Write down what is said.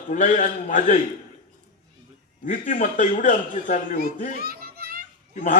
तुलाही आणि माझ्याही नीतिमत्ता एवढी आमची चांगली होती की.